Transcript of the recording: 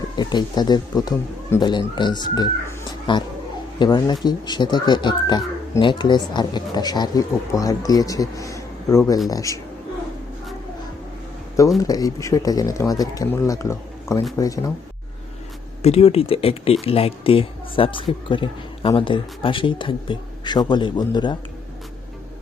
এটাই তাদের প্রথম ভ্যালেন্টাইন্স ডে। আর এবার নাকি শ্বেতাকে একটা নেকলেস আর একটা শাড়ি উপহার দিয়েছে রুবেল দাস। তো বন্ধুরা, এই বিষয়টা জেনে তোমাদের কেমন লাগলো কমেন্ট করে জানাও। ভিডিওটিতে একটি লাইক দিয়ে সাবস্ক্রাইব করে আমাদের পাশেই থাকবে সকলে বন্ধুরা।